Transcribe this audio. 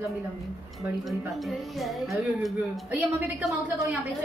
लंबी लंबी बड़ी बड़ी बातें। ये मम्मी पिग का माउथ लगाओ यहाँ पे।